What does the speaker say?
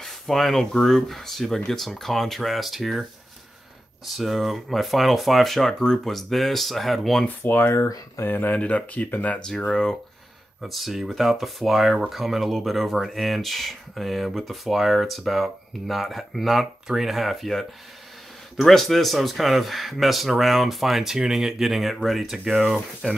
Final group, see if I can get some contrast here. So my final 5-shot group was this. I had one flyer and I ended up keeping that zero. Let's see, without the flyer, we're coming a little bit over an inch, and with the flyer, it's about not 3.5 yet. The rest of this, I was kind of messing around, fine-tuning it, getting it ready to go. And